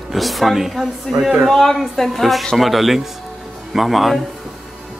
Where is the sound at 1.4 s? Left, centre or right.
Centre.